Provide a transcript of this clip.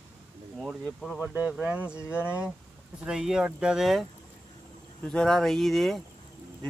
3 చెప్పులు పడ్డాయి ఫ్రెండ్స్. ఇదిగానే రయ్యి పడ్డది చూసారా, రయ్యి ఇది.